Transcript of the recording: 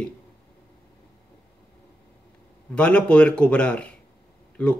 Van a poder cobrar lo